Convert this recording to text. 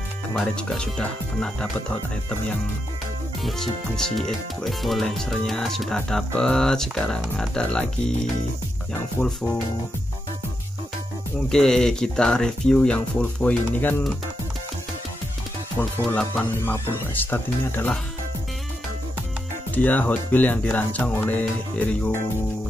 Kemarin juga sudah pernah dapat hot item yang Mitsubishi Evo Lancer-nya sudah dapat. Sekarang ada lagi yang Volvo. Oke, kita review yang Volvo ini kan. Volvo 850 Estate ini adalah dia Hot Wheel yang dirancang oleh Rio.